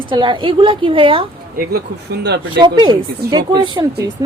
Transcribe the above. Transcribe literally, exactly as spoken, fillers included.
আর এগুলা কি ভাইয়া? এগুলো খুব সুন্দর আপনার showpiece, decoration piece.